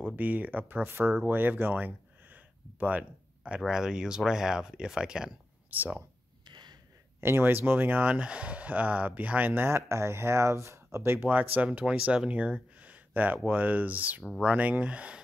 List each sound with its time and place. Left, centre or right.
0.0 s speech: right
5.7 s speech: right
6.4 s a sound: right
7.2 s speech: right
9.5 s speech: right; by 15.2 s centre